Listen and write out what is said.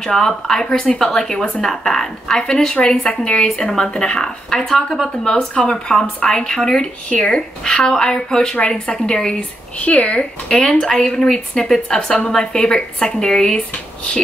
Job, I personally felt like it wasn't that bad. I finished writing secondaries in a month and a half. I talk about the most common prompts I encountered here, how I approach writing secondaries here, and I even read snippets of some of my favorite secondaries here.